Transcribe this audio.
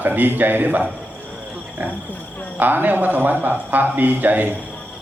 ก็ดีใจเด้บัด อาแนวมาถวายพระ พระดีใจ